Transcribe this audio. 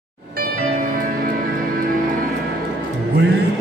When